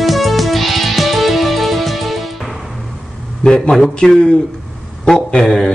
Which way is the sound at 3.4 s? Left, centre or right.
Centre.